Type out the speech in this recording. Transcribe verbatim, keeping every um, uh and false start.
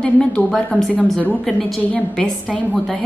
दिन में दो बार कम से कम ज़रूर करने चाहिए। बेस्ट टाइम होता है।